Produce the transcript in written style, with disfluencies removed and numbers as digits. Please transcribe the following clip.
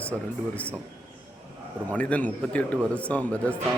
2 வருஷம். ஒரு மனிதன் 38 வருஷம் பெதஸ்தா.